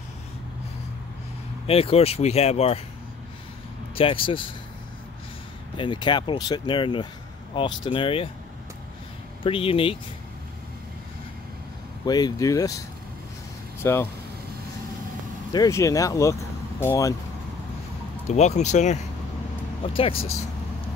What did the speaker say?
And of course we have our Texas and the Capitol sitting there in the Austin area. Pretty unique way to do this. So there's you an outlook on the Welcome Center of Texas.